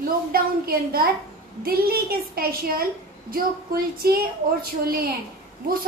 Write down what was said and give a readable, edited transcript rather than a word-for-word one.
Lockdown के अंदर दिल्ली के स्पेशल जो कुलचे और छोले हैं वो।